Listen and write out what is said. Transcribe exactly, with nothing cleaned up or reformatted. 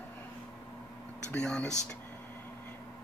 to be honest.